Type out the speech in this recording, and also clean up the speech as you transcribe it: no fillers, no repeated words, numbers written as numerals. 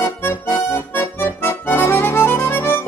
(no speech)